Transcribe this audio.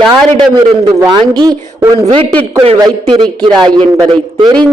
யாரிடமிருந்து வாங்கி உன் வீட்டிற்குள் வைத்திருக்கிறாய் என்பதை தெரிந்து.